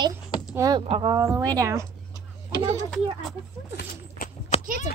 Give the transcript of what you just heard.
Yep, all the way down. And over here are the kids.